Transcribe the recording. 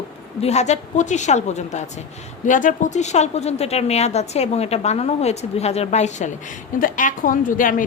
2025 সাল পর্যন্ত আছে। 2025 সাল পর্যন্ত এটার মেয়াদ আছে এবং এটা বানানো হয়েছে 2022 সালে। কিন্তু এখন যদি আমি